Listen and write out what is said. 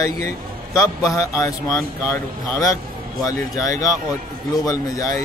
चाहिए, तब वह आयुष्मान कार्ड धारक ग्वालियर जाएगा और ग्लोबल में जाए।